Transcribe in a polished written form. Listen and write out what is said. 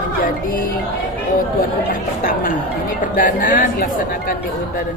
Menjadi tuan rumah pertama. Ini perdana dilaksanakan di Unra dan